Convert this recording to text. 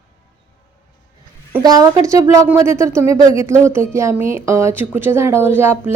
गावाकडच्या ब्लॉगमध्ये तर तुम्ही बघितलं होतं की आम्ही चिकूच्या झाडावर जे आपलं.